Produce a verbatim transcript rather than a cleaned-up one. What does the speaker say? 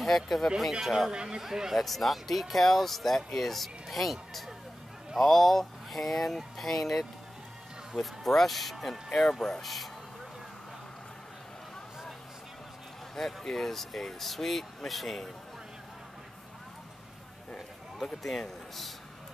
Heck of a paint job. That's not decals, that is paint. All hand painted with brush and airbrush. That is a sweet machine. And look at the end of this.